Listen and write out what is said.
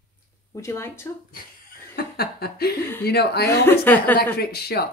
Would you like to? You know, I always get electric shock.